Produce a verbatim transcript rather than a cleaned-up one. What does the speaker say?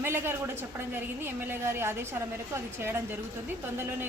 MLA గారు కూడా చెప్పడం జరిగింది. ఎమ్మెల్యే గారి ఆదేశాల మేరకు అది చేయడం జరుగుతుంది తొందరలోనే.